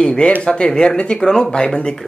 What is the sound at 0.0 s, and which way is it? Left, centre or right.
Speech, centre.